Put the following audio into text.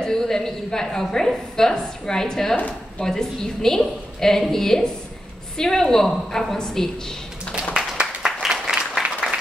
Let me invite our very first writer for this evening, and he is Cyril Wong, up on stage.